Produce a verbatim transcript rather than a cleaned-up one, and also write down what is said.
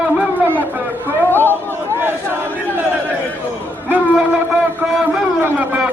ನಿಲ್ಲಲೇಬೇಕು, ನಿಲ್ಲಲೇಬೇಕು, ನಿಲ್ಲಲೇಬೇಕು.